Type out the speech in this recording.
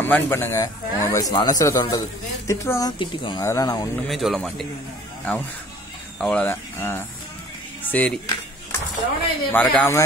Comment பண்ணுங்க. உங்க மனசுல தோன்றது திட்டுறாங்க திட்டிக்கோங்க, அதெல்லாம் நான் ஒண்ணுமே சொல்ல மாட்டேன். அவ்வளோதான். சரி, மறக்காம.